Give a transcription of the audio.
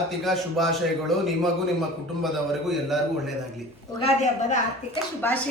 ಆರ್ಥಿಕ ಶುಭಾಶಯಗಳು ನಿಮಗೂ ನಿಮ್ಮ ಕುಟುಂಬದವರಿಗೂ ಎಲ್ಲರಿಗೂ ಒಳ್ಳೇದಾಗ್ಲಿ. ಉಗಾದಿ ಹಬ್ಬದ ಆರ್ಥಿಕ ಶುಭಾಶಯ.